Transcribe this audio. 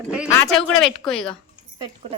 ఆ చెవి కూడా పెట్టుకో ఇక. పెట్టుకుంటా.